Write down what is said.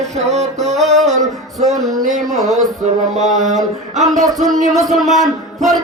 সকল সুন্নি মুসলমান, আমরা সুন্নি মুসলমান।